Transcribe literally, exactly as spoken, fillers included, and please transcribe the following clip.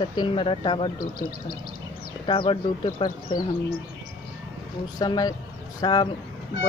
तीन मेरा tower duty था, टावर ड्यूटी पर थे हम लोग। उस समय साहब।